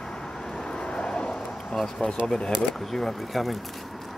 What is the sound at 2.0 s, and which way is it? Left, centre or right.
Speech, left.